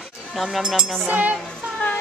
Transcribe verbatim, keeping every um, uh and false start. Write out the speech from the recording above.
Nom nom nom nom nom.